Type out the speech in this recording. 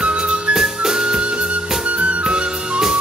(no speech)